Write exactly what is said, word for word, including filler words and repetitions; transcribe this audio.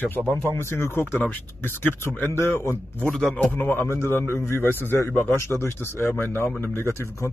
Ich habe es am Anfang ein bisschen geguckt, dann habe ich geskippt zum Ende und wurde dann auch nochmal am Ende dann irgendwie, weißt du, sehr überrascht dadurch, dass er meinen Namen in einem negativen Kontext